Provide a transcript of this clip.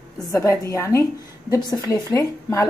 الزبادي يعني، دبس فليفله، معلقه.